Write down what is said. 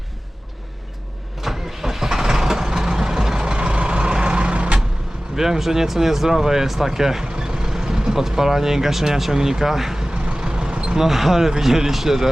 Wiem, że nieco niezdrowe jest takie odpalanie i gaszenie ciągnika. No ale widzieliście, że